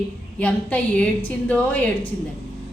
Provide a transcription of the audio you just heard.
ఎంత ఏడ్చిందో ఏడ్చిందండి.